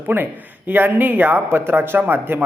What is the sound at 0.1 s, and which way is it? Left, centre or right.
A man's voice, right.